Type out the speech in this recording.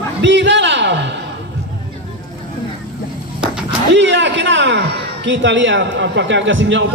Di dalam. Iya, kena. Kita lihat apakah gasingnya.